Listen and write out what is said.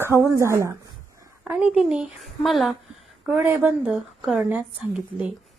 खाऊन झाला आणि तिने मला डोळे बंद करण्यास सांगितले.